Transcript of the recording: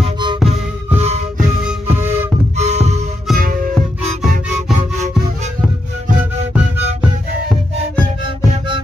(no speech)